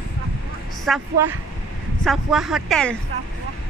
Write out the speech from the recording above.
Safwah Hotel.